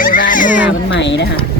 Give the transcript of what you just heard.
บ้านป่ามันใหม่นะคะ